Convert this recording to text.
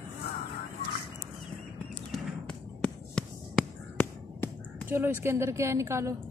चलो इसके अंदर क्या है निकालो।